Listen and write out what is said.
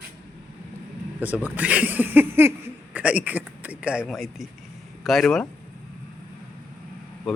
कसं बघतोय, काय करते काय माहिती. काय रे बाळा?